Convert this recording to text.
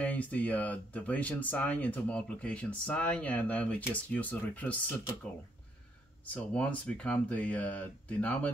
Change the division sign into multiplication sign, and then we just use the reciprocal. So 1 become the denominator.